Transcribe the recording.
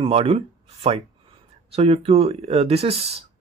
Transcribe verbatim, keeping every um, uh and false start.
Module five. So you uh, this is.